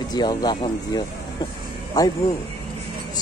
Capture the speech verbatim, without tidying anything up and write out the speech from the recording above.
Diyor Allah'ım diyor. Ay bu.